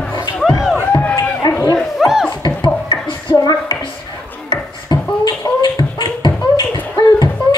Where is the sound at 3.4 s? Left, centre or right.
Left.